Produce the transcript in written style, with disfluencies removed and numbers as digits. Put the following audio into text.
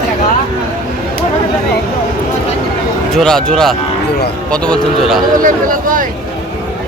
জোড়া জোড়া। কত বলছেন জোড়া?